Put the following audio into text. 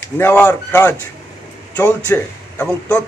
নেওয়ার কাজ চলছে এবং।